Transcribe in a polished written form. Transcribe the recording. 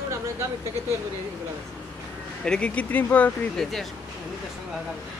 আমরা গাভীর থেকে তৈরি করি এগুলো। এটা কি কৃত্রিম প্রকৃতিতে? নিজস্ব গাভী।